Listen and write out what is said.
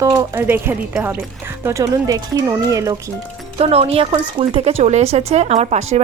রেখে দিতে হবে। তো চলুন দেখি ননি এলো কি। তো ননি এখন স্কুল থেকে চলে এসেছে। আমার পাশের।